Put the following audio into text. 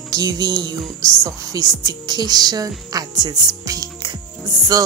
Giving you sophistication at its peak. So